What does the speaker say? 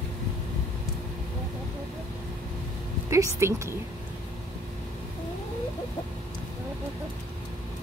They're stinky.